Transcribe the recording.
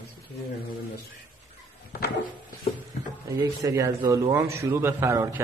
یک سری از زالوهام شروع به فرار.